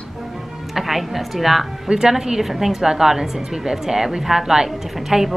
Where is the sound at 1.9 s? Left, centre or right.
Centre.